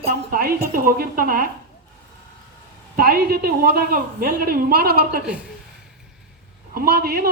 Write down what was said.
ತಮ್ಮ ತಾಯಿ ಜೊತೆ ಹೋಗಿರ್ತಾನ. ತಾಯಿ ಜೊತೆ ಹೋದಾಗ ಮೇಲ್ಗಡೆ ವಿಮಾನ ಬರ್ತೈತೆ. ಅಮ್ಮ, ಅದು ಏನು?